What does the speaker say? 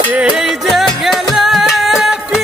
এই যে গেলে।